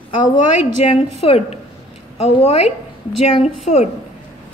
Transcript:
Avoid junk food. Avoid junk food.